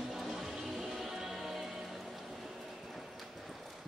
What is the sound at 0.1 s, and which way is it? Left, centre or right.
Music, centre.